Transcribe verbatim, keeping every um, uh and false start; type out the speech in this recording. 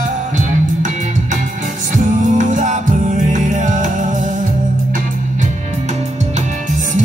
Smooth operator.